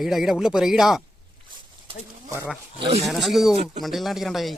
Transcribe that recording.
ஈடா ஈடா உள்ள போற ஈடா. வர்றான். ஐயோ, மண்டையெல்லாம் அடிக்கிறான்டா.